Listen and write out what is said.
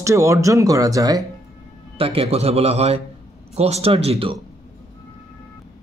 অর্জন করা যায় তাকে একথা বলা হয় কষ্টার্জিত।